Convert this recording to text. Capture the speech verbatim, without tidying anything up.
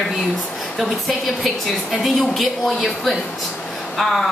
Interviews, they'll be taking pictures, and then you'll get all your footage. Um,